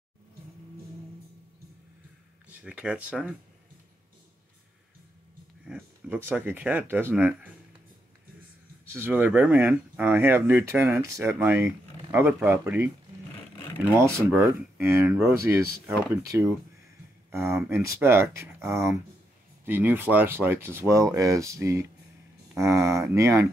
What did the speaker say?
See the cat sign? Yeah, looks like a cat, doesn't it? This is Willie Bearman. I have new tenants at my other property in Walsenburg, and Rosie is helping to inspect the new flashlights as well as the neon.